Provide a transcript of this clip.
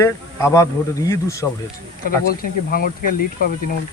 আবার ভোটের ঈদ উৎসব হয়েছে। তাহলে বলছেন কি ভাঙড় থেকে লিড পাবে তৃণমূল?